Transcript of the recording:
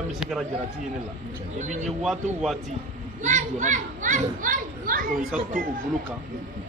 Misi kɛra jarati ye ne la, i bɛ ɲɛ waati o waati, i bɛ jɔ na de. Donc i ka to o bolo kan.